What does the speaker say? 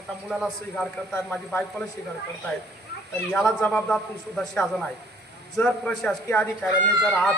मुलाला स्वीकार करतायत, माझी बायकोला स्वीकार करतायत, तर याला जबाबदार तू सुद्धा शासन आहे. जर प्रशासकीय अधिकाऱ्यांनी जर आज